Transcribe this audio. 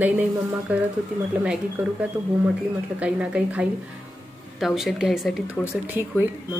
नाही नाही मम्मा करत होती. म्हटलं मॅगी करू का, तर हो म्हटली. म्हटलं काही ना काही खाईल तर औषध घ्यायसाठी थोडंसं ठीक होईल.